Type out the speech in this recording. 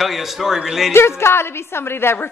Tell you a story related. There's got to be somebody that.